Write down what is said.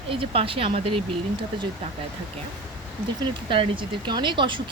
এই যে পাশে আমাদের এই বিল্ডিংটাতে যদি তাকায় থাকে, ডেফিনেটলি তারা নিজেদেরকে অনেক অসুখী।